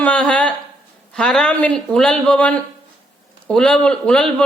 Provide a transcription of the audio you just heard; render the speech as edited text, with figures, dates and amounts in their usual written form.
ஹராமில் உழல்பவன்.